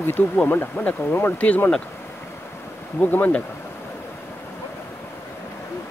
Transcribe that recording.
توپ منډه منډه کوه، منډه تیز منډه کوه، بوګ منډه کوه.